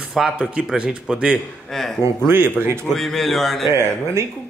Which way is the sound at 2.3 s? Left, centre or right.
Right.